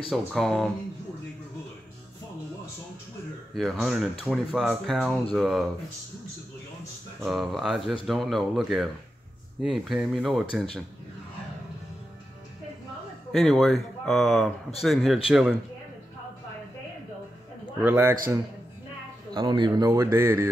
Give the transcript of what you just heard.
So calm. Yeah, 125 pounds of I just don't know. Look at him. He ain't paying me no attention. Anyway, I'm sitting here chilling, relaxing. I don't even know what day it is.